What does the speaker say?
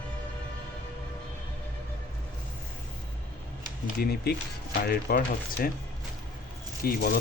Guinea pig, আর এরপর হচ্ছে কি বলো?